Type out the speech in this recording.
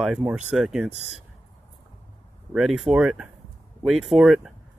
5 more seconds. Ready for it? Wait for it.